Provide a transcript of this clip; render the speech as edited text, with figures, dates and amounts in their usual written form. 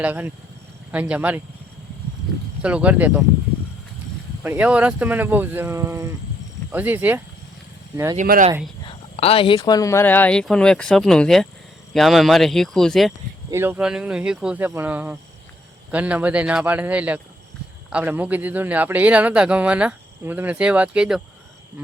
ખાલી હંજા મારી ચલો કરી દેતો. પણ એવો રસ્તો મને બહુ હજી છે ને હજી મારા આ શીખવાનું એક સપનું છે કે આમાં મારે શીખવું છે, ઇલેક્ટ્રોનિકનું શીખવું છે, પણ ઘરના બધા ના પાડે છે એટલે આપણે મૂકી દીધું ને આપણે હીરા નહોતા ગમવાના. હું તમને સે વાત કહી દઉં.